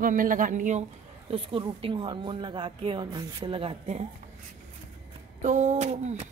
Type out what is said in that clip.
हमें लगानी हो तो उसको रूटिंग हार्मोन लगा के और ढंग से लगाते हैं। तो।